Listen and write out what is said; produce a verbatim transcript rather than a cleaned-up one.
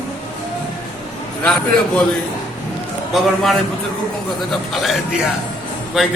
রাতেরা বলে বাবার মারে পুত্রের গোপন কথাটা ফালায় দিয়া। কয়েক।